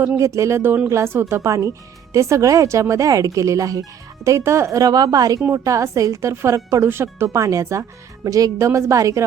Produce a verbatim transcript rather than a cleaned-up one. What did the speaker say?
करून घेतलेलं दोन ग्लास होतं पाणी, ते सगळं याच्यामध्ये ॲड केलेलं आहे. आता इथं रवा बारीक मोठा असेल तर फरक पडू शकतो पाण्याचा, म्हणजे एकदमच बारीक.